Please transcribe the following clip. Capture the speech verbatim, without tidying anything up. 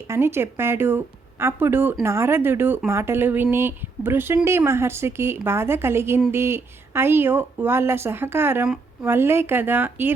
అని చెప్పాడు. అప్పుడు నారదుడు మాటలు విని భృశుండి మహర్షికి బాధ కలిగింది. అయ్యో, వాళ్ళ సహకారం వల్లే కదా ఈ.